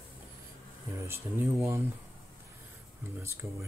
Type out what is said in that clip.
Here is the new one. And let's go